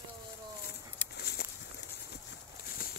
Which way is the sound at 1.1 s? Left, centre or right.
Left.